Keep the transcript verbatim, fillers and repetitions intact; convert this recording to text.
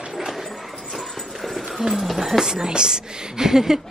Oh, that's nice.